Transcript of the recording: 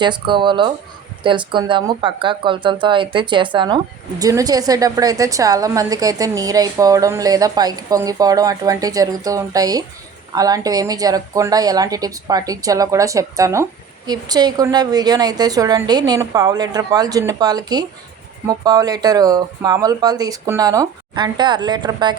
చేసుకోవాలో తెలుసుకుందాము. పక్కా కొలతలతో అయితే చేస్తాను. జున్ను చేసేటప్పుడు అయితే చాలా మందికి అయితే నీరు అయిపోవడం లేదా పైకి పొంగిపోవడం అటువంటివి జరుగుతూ ఉంటాయి. అలాంటివి ఏమీ జరగకుండా ఎలాంటి టిప్స్ పాటించాలో కూడా చెప్తాను. స్కిప్ చేయకుండా వీడియోని అయితే చూడండి. నేను పావు లీటర్ పాలు జున్ను పాలకి ముప్పావు లీటరు మామూలు పాలు తీసుకున్నాను. అంటే అర లీటర్ ప్యాకెట్.